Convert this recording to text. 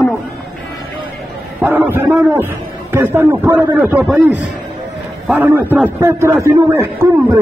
Para los hermanos que están fuera de nuestro país, para nuestras petras y nubes cumbres.